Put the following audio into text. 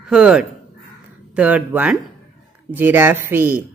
Herd. Third one, giraffe.